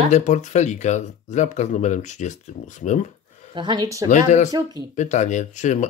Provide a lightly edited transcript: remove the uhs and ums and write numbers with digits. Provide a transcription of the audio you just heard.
Portfelika, zdrapka z numerem 38. Kochani, trzymamy No i teraz kciuki. Pytanie, czy